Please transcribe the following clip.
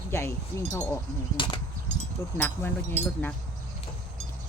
ใหญ่วิ่งเข้าออกเนี่ย รถหนัก มันรถใหญ่รถหนัก